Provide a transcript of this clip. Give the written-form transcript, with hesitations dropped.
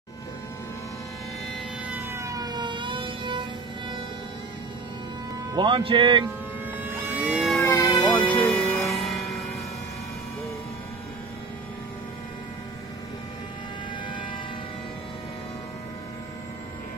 Launching! Launching!